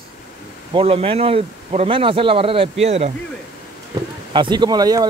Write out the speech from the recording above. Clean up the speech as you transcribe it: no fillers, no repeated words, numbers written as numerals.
Por lo menos hacer la barrera de piedra. Así como la lleva.